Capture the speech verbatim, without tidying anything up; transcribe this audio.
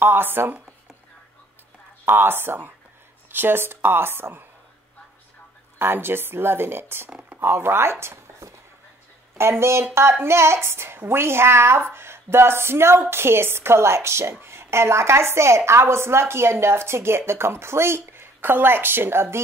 Awesome. Awesome. Just awesome. I'm just loving it. All right. And then up next, we have the Snowkiss collection. And like I said, I was lucky enough to get the complete collection of these.